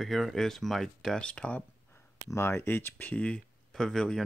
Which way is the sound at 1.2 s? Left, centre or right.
Left.